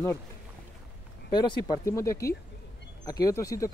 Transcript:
Norte. Pero si partimos de aquí, aquí hay otro sitio.